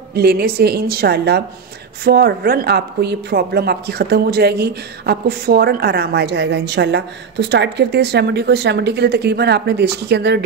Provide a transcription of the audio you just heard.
लेने से इंशाअल्लाह फ़ौरन आपको ये प्रॉब्लम आपकी ख़त्म हो जाएगी, आपको फ़ौरन आराम आ जाएगा इंशाअल्लाह। तो स्टार्ट करते हैं इस रेमेडी को। इस रेमेडी के लिए तकरीबन आपने देचकी के अंदर।